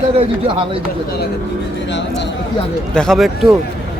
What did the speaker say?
দেখাবো একটু।